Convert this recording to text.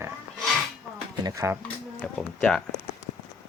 นี่นะครับ เดี๋ยวผมจะ